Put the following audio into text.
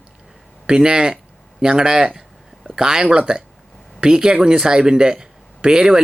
പിന്നെ ഞങ്ങളുടെ കായംകുളത്തെ PK കുഞ്ഞു സാഹിബിന്റെ പേര്.